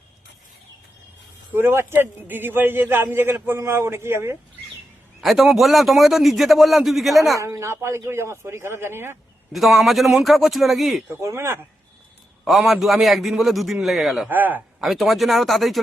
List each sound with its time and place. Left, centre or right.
1.5 s a man's voice: right
5.2 s a man's voice: centre
7.3 s a man's voice: right
9.5 s a man's voice: centre
11.2 s speech: right
12.5 s a man's voice: centre
14.3 s speech: right
14.8 s a man's voice: centre